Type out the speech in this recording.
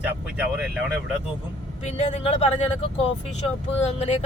ചപ്പ് ചവറ് എല്ലാം കൂടെ എവിടെ തൂക്കും. പിന്നെ നിങ്ങൾ പറഞ്ഞ കണക്ക് കോഫി ഷോപ്പ് അങ്ങനെയൊക്കെ.